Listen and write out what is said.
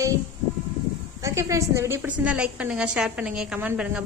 Okay friends, இந்த video பிடிச்சிருந்தா like பண்ணுங்க, ஷேர் பண்ணுங்க, கமெண்ட் பண்ணுங்க.